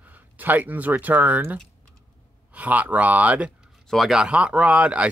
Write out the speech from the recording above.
Titans Return, Hot Rod. So I got Hot Rod. I